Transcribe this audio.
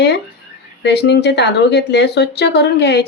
रेशनिंगचे तांदूळ घेतले, स्वच्छ करून घ्यायचे.